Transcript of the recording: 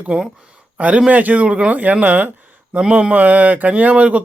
இருக்கும். அருமையாக செய்து கொடுக்கணும். ஏன்னா நம்ம கன்னியாகுமரி.